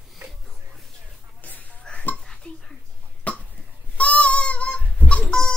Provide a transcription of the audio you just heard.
That thing hurts.